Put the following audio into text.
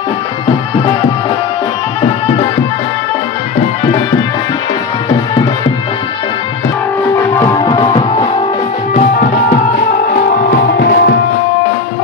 (no speech)